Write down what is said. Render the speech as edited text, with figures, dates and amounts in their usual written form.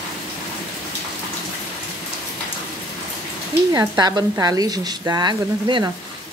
Ih, a tábua não tá ali, gente, da água, não tá vendo?